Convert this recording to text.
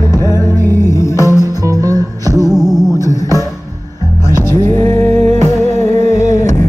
Żółty październik.